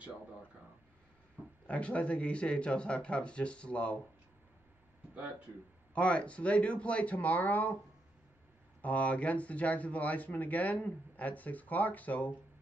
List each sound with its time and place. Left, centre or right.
1.4 s speech: right
1.7 s speech: left
5.9 s speech: left
8.8 s speech: left